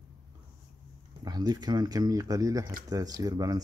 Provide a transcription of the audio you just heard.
راح نضيف كمان كمية قليلة حتى يصير balance.